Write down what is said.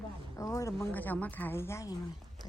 โอ้ย แล้วมึงเขาเจ้ามาขายยายหน่อย